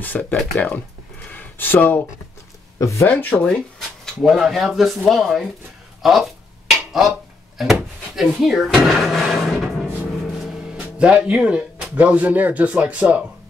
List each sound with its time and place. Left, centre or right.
0.0 s speech: left
1.3 s a sound: left
2.8 s speech: left
3.1 s speech: left
3.4 s speech: centre
4.2 s speech: centre
6.0 s dishes: centre
8.2 s speech: centre
8.6 s drawer open or close: centre
10.1 s music: centre
10.8 s speech: centre